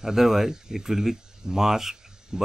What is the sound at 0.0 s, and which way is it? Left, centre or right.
Speech, centre.